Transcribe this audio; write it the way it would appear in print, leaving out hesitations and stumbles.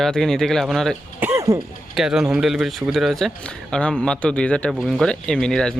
জায়গা থেকে নিতে গেলে আপনার cash on home ডেলিভারির সুবিধা রয়েছে। আর মাত্র 2000 টাকা বুকিং করে এই মিনি রাইস।